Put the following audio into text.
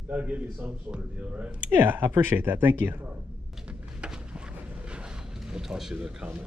Gotta give you some sort of deal, right? Yeah, I appreciate that. Thank you. I'll toss you the comment.